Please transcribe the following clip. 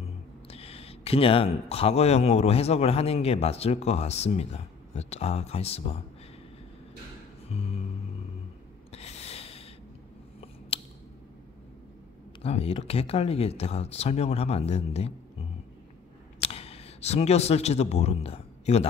그냥 과거형으로 해석을 하는 게 맞을 것 같습니다. 아, 가있어봐. 아, 왜 이렇게 헷갈리게 내가 설명을 하면 안 되는데. 숨겼을지도 모른다. 이거.